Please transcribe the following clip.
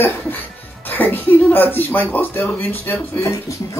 Dank Ihnen hat sich mein größter Wunsch erfüllt.